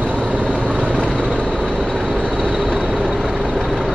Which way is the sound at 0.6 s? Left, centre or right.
Right.